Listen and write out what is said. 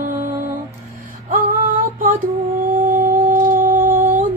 아파도.